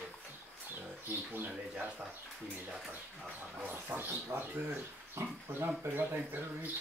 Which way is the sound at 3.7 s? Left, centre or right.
Right.